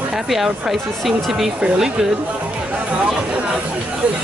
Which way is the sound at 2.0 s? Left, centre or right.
Centre.